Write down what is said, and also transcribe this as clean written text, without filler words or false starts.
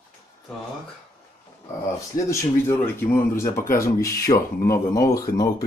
Так. А в следующем видеоролике мы вам, друзья, покажем еще много новых и новых.